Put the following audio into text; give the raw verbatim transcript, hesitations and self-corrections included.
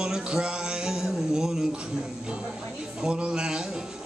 Wanna cry, wanna cream, wanna laugh.